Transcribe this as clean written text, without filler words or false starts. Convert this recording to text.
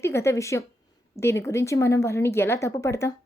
వ్యక్తిగత విషయం. దీని గురించి మనం వాళ్ళని ఎలా తప్పు పడతాం?